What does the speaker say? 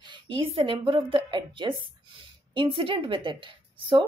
is the number of the edges incident with it. So